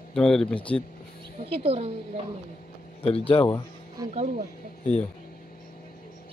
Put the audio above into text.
Dong ada di masjid. Itu orang dari mana? Dari Jawa. Dong kaluar? Iya.